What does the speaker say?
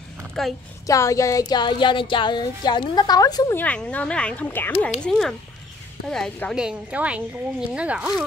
Coi chờ giờ này chờ chờ nó tối xuống các bạn, nên mấy bạn thông cảm rồi xíu nè. Cái rồi gọi đèn cho bạn nhìn nó rõ hơn.